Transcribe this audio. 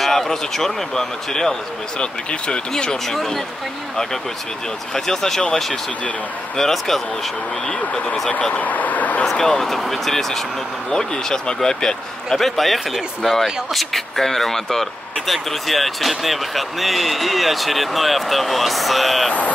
А просто черный бы оно терялось бы. И сразу прикинь, все это Не, ну черное было. Это понятно. А какой цвет делать? Хотел сначала вообще все дерево. Но я рассказывал еще у Ильи, который за кадром. Рассказывал это в интереснейшем нудном влоге, и сейчас могу опять. Опять поехали? Давай. Камера, мотор. Итак, друзья, очередные выходные и очередной автовоз.